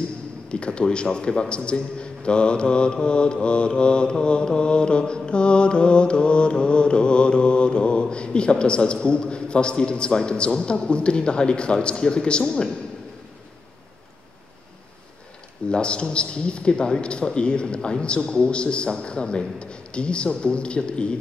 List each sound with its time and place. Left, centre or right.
0.5 s a man's voice: left
15.7 s a man's voice: centre